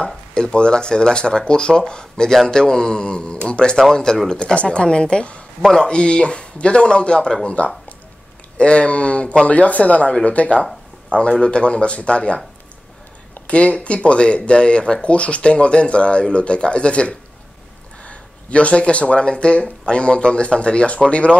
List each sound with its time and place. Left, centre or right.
0.0 s speech: centre
5.6 s speech: centre
9.5 s speech: left
13.5 s speech: left